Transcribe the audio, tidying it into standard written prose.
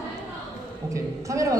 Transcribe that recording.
오케이. 카메라.